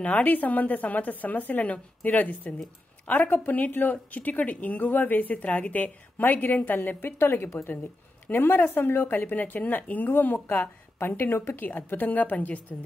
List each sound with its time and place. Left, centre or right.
0.0 s speech: left